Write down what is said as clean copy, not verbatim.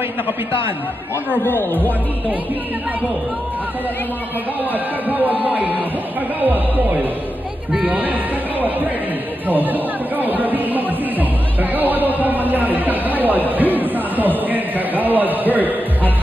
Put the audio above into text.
Na Kapitan, Honorable Juanito P. Nabo, at sa lahat ng mga kagawad, Kagawad May Nabo, Kagawad Paul Briones, Kagawad Freddy Soso, Kagawad Rabi Maxino, Kagawad Otto Malyari, Kagawad Jun Santos, and Kagawad Bert. At